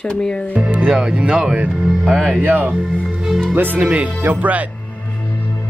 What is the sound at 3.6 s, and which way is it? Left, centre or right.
Speech, right.